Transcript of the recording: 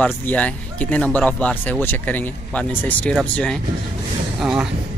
Bars दिया है, कितने number of bars है वो चेक करेंगे। बाद में से स्टीरअप्स जो हैं।